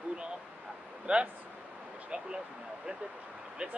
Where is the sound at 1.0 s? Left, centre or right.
Right.